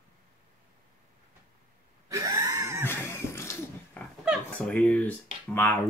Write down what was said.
So here's my